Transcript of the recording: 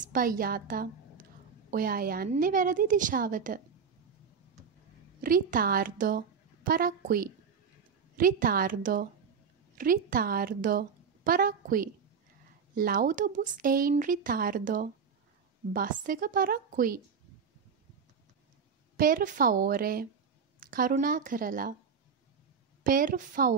Sbagliata. ඔයා යන්නේ වැරදි දිශාවට. Ritardo පරක්කුයි. Ritardo, ritardo පරක්කුයි. L'autobus è in ritardo. Bus එක පරක්කුයි. Per favore කරුණා කරලා. Per favore.